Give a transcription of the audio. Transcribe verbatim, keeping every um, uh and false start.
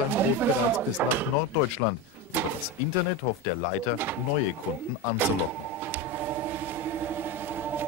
Sein Brot bereits bis nach Norddeutschland. Über das Internet hofft der Leiter, neue Kunden anzulocken.